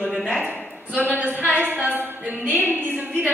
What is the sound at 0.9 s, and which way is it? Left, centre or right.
A woman's voice, right.